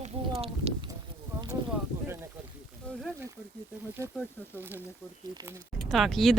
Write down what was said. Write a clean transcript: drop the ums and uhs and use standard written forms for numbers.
Побував. Побував. Вже не кортітиме. Вже не кортітиме, це точно, що вже не кортітиме. Так, їдемо.